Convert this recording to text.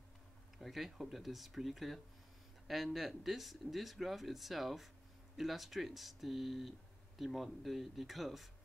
Okay, hope that this is pretty clear, and that this graph itself illustrates the curve.